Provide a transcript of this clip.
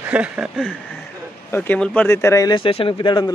Okay, ಮುಲ್ಪರ್ದಿತ್ತೆ railway station ಪಿದಾಡೊಂದು.